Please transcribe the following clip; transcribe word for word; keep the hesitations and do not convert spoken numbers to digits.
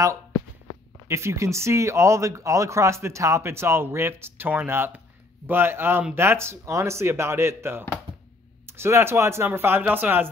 Now, if you can see all the all across the top, it's all ripped, torn up. But um, that's honestly about it, though. So that's why it's number five. It also has